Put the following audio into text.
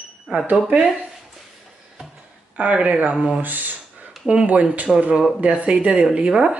A tope. Agregamos un buen chorro de aceite de oliva.